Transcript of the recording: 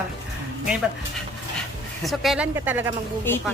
Ngayon pa. So, kailan ka talaga magbubukas?